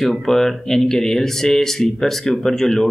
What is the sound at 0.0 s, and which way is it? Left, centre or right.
Speech, centre.